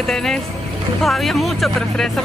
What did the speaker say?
Tenés todavía mucho para ofrecer.